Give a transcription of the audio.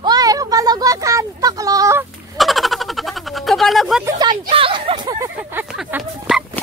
Woi, kepala gua cantok loh. Kepala gua tuh cantok.